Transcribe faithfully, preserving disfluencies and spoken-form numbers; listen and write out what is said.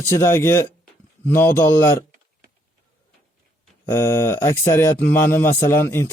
Ichidagi nodonlar e, aksariyat mani, masalan.